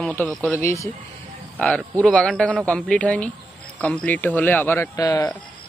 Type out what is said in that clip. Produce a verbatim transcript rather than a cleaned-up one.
মতো করে দিয়েছি। আর পুরো বাগানটা এখনও কমপ্লিট হয়নি, কমপ্লিট হলে আবার একটা।